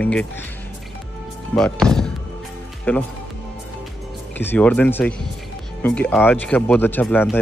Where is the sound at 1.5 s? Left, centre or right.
Centre.